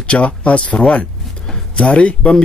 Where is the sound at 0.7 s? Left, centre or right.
Centre.